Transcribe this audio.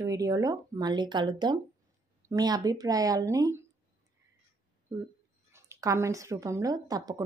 వీడియోలో మళ్ళీ కలుద్దాం. మీ అభిప్రాయాలని కామెంట్స్ రూపంలో తప్పకుండా.